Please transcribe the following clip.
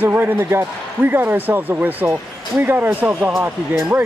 Right in the gut. We got ourselves a whistle. We got ourselves a hockey game right.